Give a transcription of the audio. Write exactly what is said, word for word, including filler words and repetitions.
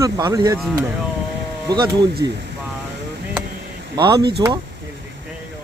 말을 해야지, 임마. 뭐가 좋은지. 마음이 마음이 좋아? 힐링돼요.